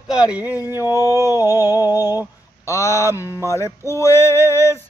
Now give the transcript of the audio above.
Cariño, ámale pues.